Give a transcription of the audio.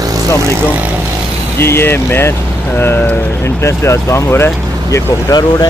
अस्सलाम वालेकुम जी, ये मेन इंट्रेंस पे आज काम हो रहा है। ये कहूटा रोड है।